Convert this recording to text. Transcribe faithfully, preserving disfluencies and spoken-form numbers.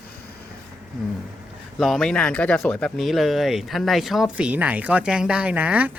อืม รอไม่นานก็จะสวยแบบนี้เลย ท่านใดชอบสีไหนก็แจ้งได้นะ